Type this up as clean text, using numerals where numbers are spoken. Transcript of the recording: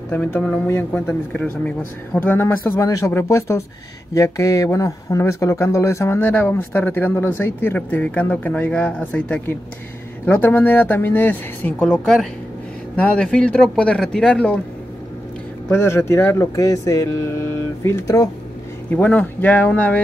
También tómenlo muy en cuenta, mis queridos amigos. Ahorita nada más estos van a ir sobrepuestos, ya que, bueno, una vez colocándolo de esa manera, vamos a estar retirando el aceite y rectificando que no haya aceite aquí. La otra manera también es sin colocar nada de filtro, puedes retirarlo. Puedes retirar lo que es el filtro. Y bueno, ya una vez